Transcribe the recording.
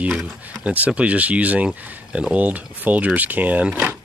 And it's simply just using an old Folgers can.